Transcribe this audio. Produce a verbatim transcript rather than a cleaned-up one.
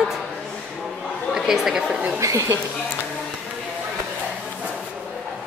Okay, it's like a Fruit Loop.